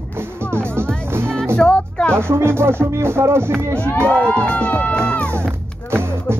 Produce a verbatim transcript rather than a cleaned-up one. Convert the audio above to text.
Четко! Пошумим, пошумим, хорошие вещи делает.